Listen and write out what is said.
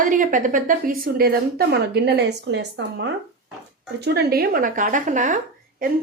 మాదిరిగా పెద్ద పెద్ద పీస్ ఉండేదంతా మనం గిన్నెలో వేసుకునేస్తామమ్మా. ఇప్పుడు చూడండి మనకు అడకన ఎంత.